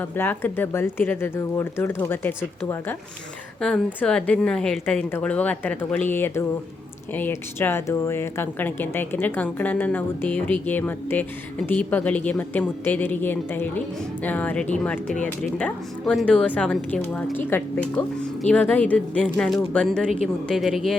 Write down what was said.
ಬ್ಲ್ಯಾಕ್ದು ಬಲ್ತಿರೋದು ಅದು ಒಡೆದೊಡ್ದು ಹೋಗುತ್ತೆ ಸುತ್ತುವಾಗ. ಸೊ ಅದನ್ನು ಹೇಳ್ತಾ ಇದ್ದೀನಿ, ತೊಗೊಳ್ಳುವಾಗ ಆ ಥರ ತೊಗೊಳ್ಳಿ, ಅದು ಎಕ್ಸ್ಟ್ರಾ ಅದು ಕಂಕಣಕ್ಕೆ ಅಂತ. ಯಾಕೆಂದರೆ ಕಂಕಣನ ನಾವು ದೇವರಿಗೆ ಮತ್ತು ದೀಪಗಳಿಗೆ ಮತ್ತು ಮುತ್ತೈದೆಯರಿಗೆ ಅಂತ ಹೇಳಿ ರೆಡಿ ಮಾಡ್ತೀವಿ. ಅದರಿಂದ ಒಂದು ಸಾವಂತಿಗೆ ಹೂವು ಹಾಕಿ ಕಟ್ಟಬೇಕು. ಇವಾಗ ಇದು ನಾನು ಬಂದವರಿಗೆ ಮುತ್ತೈದೆಯರಿಗೆ.